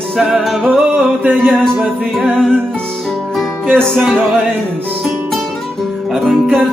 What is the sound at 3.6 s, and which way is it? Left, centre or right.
Music, right.